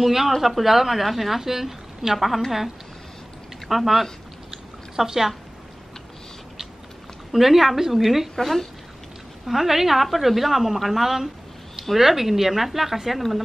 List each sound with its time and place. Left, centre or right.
0.0 s a woman's voice: centre
3.6 s speech: centre
4.9 s a woman's voice: centre
7.3 s a woman's voice: centre
9.5 s a woman's voice: centre